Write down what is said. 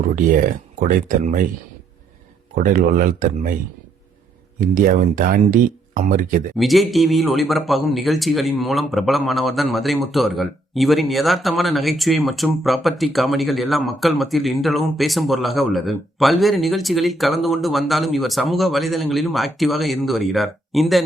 அவருடைய கொடைத்தன்மை, கொடை வள்ளல் தன்மை இந்தியாவின் தாண்டி அமெரிக்க விஜய் டிவியில் ஒளிபரப்பாகும் நிகழ்ச்சிகளின் மூலம் பிரபலமானவர் தான் மதுரை முத்து அவர்கள். இவரின் யதார்த்தமான நகைச்சுவை மற்றும் ப்ராப்பர்ட்டி காமெடிகள் எல்லாம் மக்கள் மத்தியில் இன்றளவும் பேசும் பொருளாக உள்ளது. பல்வேறு நிகழ்ச்சிகளில் கலந்து கொண்டு வந்தாலும் இவர் சமூக வலைதளங்களிலும் ஆக்டிவாக இருந்து வருகிறார். இந்த